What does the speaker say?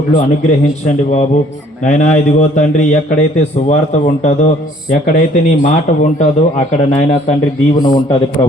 అనుగ్రహించండి బాబు. నైనా ఇదిగో తండ్రి, ఎక్కడైతే సువార్త ఉంటుందో, ఎక్కడైతే నీ మాట ఉంటుందో అక్కడ నైనా తండ్రి దీవెన ఉంటుంది ప్రభు.